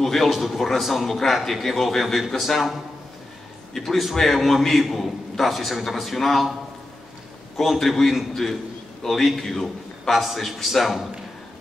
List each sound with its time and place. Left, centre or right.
0.0 s a man's voice: centre
7.8 s a man's voice: centre
8.1 s a man's voice: centre